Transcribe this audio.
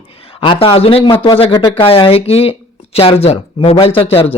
आता अजून एक महत्त्वाचा घटक काय आहे की चार्जर, मोबाईलचा चार्जर.